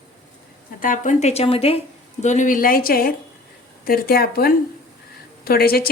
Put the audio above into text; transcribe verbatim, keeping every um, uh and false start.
आता आपण त्याच्यामध्ये दोन विलायच्या आहेत, तर ते आपण थोड्याशा.